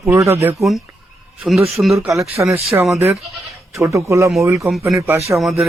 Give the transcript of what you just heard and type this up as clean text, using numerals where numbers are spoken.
পুরোটা দেখুন, সুন্দর সুন্দর কালেকশন এসছে আমাদের ছোট কোলা মোবিল কোম্পানির পাশে আমাদের।